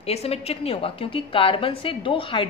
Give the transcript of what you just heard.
Asymmetric नहीं होगा, क्योंकि कार्बन से दो।